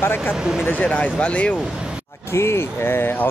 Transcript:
Paracatu, Minas Gerais. Valeu! Aqui, ao